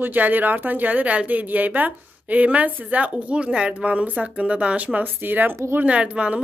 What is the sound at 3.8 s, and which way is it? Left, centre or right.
Speech, right.